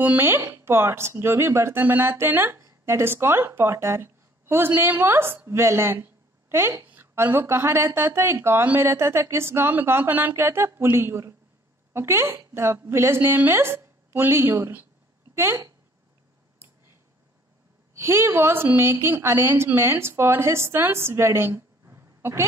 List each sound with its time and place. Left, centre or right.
0.0 s a woman's voice: right
17.9 s speech: right